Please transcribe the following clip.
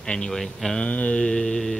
Anyway.